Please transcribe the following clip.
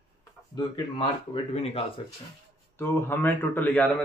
2 wicket mark wait भी निकाल सकते हैं। तो हमें टोटल 11 में।